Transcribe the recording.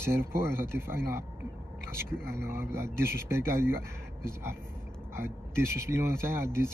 Said, of course, I disrespect you. I disrespect, you know what I'm saying? I